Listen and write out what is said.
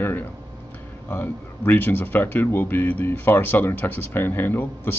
Area. Regions affected will be the far southern Texas Panhandle, the